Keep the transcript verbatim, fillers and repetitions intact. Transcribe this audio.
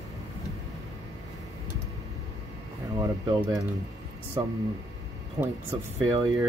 I want to build in some points of failure.